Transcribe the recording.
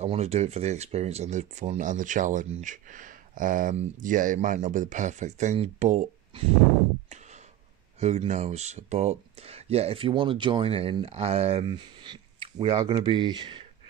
I want to do it for the experience and the fun and the challenge. Yeah, it might not be the perfect thing, but who knows? But yeah, if you want to join in, we are going to be.